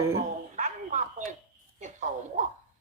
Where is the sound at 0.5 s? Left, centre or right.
Right.